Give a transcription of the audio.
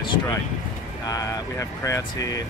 Straight. We have crowds here.